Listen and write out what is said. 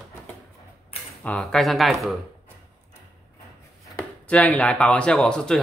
啊，盖上盖子，这样一来保温效果是最好。